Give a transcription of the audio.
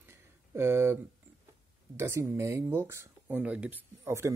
Das sind Mainbox und da gibt es auf der